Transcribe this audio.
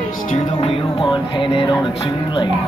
Steer the wheel one-handed on a two-lane.